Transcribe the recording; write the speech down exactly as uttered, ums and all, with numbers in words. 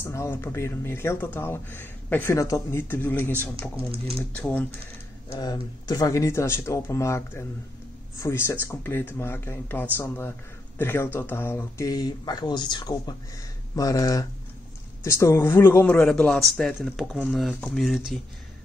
En halen en proberen meer geld uit te halen. Maar ik vind dat dat niet de bedoeling is van Pokémon. Je moet gewoon um, ervan genieten als je het openmaakt en voor je sets compleet te maken in plaats van uh, er geld uit te halen. Oké, mag wel eens iets verkopen. Maar uh, het is toch een gevoelig onderwerp de laatste tijd in de Pokémon uh, community.